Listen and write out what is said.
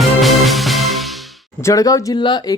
जळगाव जिल्हा.